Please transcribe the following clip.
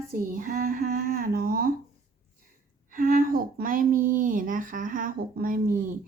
4 5 5 เนาะ56ไม่มีนะคะ56ไม่มี